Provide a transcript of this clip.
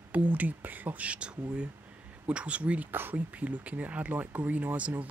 Baldi plush toy, which was really creepy looking. It had like green eyes and a